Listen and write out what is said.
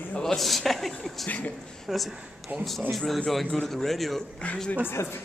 A lot's changed. Porn star's really going good at the radio. He usually just has.